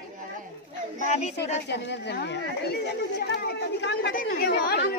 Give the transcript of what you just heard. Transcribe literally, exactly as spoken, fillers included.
भाभी थोड़ा सा।